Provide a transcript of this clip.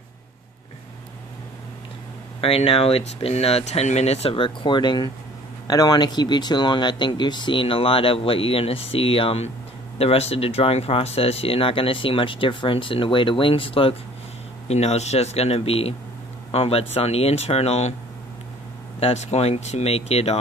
Right now it's been 10 minutes of recording. I don't want to keep you too long. I think you've seen a lot of what you're going to see the rest of the drawing process. You're not going to see much difference in the way the wings look. You know, it's just going to be on what's on the internal that's going to make it.